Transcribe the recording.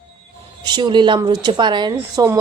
शिवलीलामृतचे पारायण सोमवार.